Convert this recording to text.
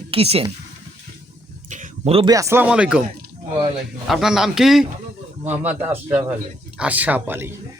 Kitchen. মুরব্বী, আসসালামু আলাইকুম। আপনার নাম কি? মোহাম্মদ আশরাফ আলী। আশরাফ আলী।